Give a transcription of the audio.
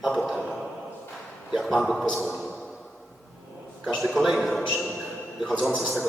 A potem, jak Pan Bóg pozwoli, każdy kolejny rocznik wychodzący z tego